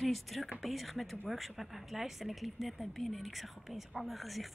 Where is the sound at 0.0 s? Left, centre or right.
Centre.